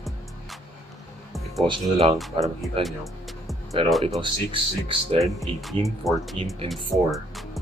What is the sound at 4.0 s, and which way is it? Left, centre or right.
Speech, centre.